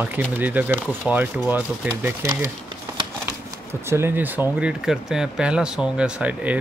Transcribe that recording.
बाकी मज़ीद अगर कोई फॉल्ट हुआ तो फिर देखेंगे। तो चलें जी, सॉन्ग रीड करते हैं। पहला सॉन्ग है साइड ए।